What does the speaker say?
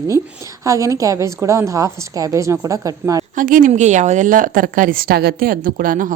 ಹಾಗೆಯೇ ಕ್ಯಾಬೇಜ್ ಕೂಡ ಒಂದು ಹಾಫ್ ಅಷ್ಟು ಕ್ಯಾಬೇಜ್ನ ಕೂಡ ಕಟ್ ಮಾಡಿ, ಹಾಗೆ ನಿಮಗೆ ಯಾವುದೆಲ್ಲ ತರಕಾರಿ ಇಷ್ಟ ಆಗುತ್ತೆ ಅದನ್ನು ಕೂಡ.